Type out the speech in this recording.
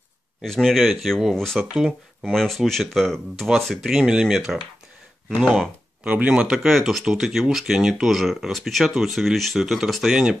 Измеряете его высоту, в моем случае это 23 миллиметра. Но проблема такая, то что вот эти ушки, они тоже распечатываются, увеличиваются. Вот это расстояние.